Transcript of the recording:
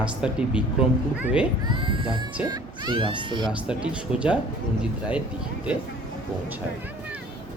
রাস্তাটি বিক্রমপুর হয়ে যাচ্ছে, সেই রাস্তাটি সোজা রঞ্জিত রায়ের দিঘিতে পৌঁছায়।